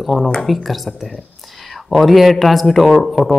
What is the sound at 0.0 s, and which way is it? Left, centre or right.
A man's voice, centre.